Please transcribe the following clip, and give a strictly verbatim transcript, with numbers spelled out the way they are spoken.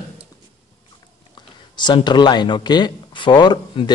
center line, okay, for this.